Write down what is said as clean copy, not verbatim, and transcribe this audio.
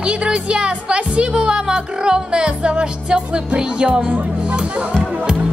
Дорогие друзья, спасибо вам огромное за ваш теплый прием.